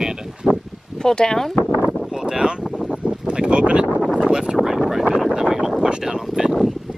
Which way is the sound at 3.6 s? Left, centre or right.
Right.